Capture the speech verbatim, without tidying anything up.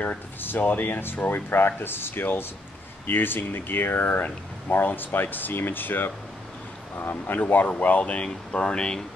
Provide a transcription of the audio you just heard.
Here at the facility, and it's where we practice skills using the gear and marlinspike seamanship, um, underwater welding, burning.